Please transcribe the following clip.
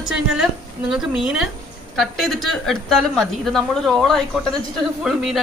വെച്ച് കഴിഞ്ഞാൽ നിങ്ങൾക്ക് മീന് കട്ട് ചെയ്തിട്ട് എടുത്താലും മതി. ഇത് നമ്മൾ റോളായിക്കോട്ടെ എന്ന് വെച്ചിട്ട് ഫുൾ മീൻ.